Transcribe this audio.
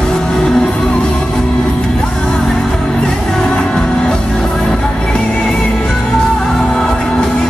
Nada me condena, porque voy camino.